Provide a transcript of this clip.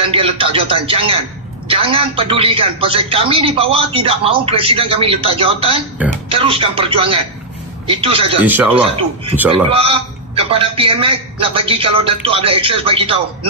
Dia letak jawatan. Jangan. Jangan pedulikan. Pasal kami di bawah tidak mahu presiden kami letak jawatan. Ya. Teruskan perjuangan. Itu saja. InsyaAllah. Satu. InsyaAllah. Kedua, kepada PMX nak bagi, kalau Datuk ada akses bagi tahu.